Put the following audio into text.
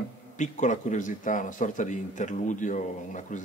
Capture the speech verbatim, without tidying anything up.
Piccola curiosità, una sorta di interludio, una curiosità.